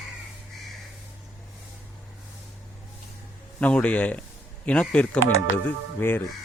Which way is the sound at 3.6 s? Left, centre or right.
Centre.